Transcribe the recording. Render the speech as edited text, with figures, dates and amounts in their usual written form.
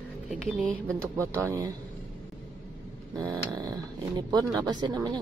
Kayak gini bentuk botolnya. Nah, ini pun apa sih namanya,